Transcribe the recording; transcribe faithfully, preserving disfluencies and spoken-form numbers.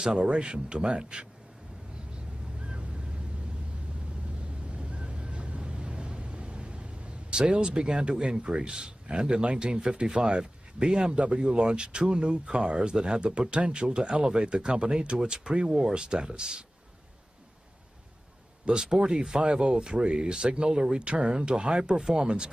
Acceleration to match. Sales began to increase, and in nineteen fifty-five, B M W launched two new cars that had the potential to elevate the company to its pre-war status. The sporty five oh three signaled a return to high-performance.